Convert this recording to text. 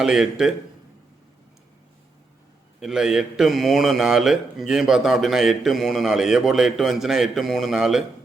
8 இல்லை 8 3 4. இங்கேயும் பார்த்தோம் அப்படின்னா 8 3 4. ஏ போர்டில் 8 வந்துச்சுன்னா 8 3 4.